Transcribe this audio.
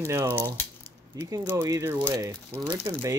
know you can go either way. We're ripping base.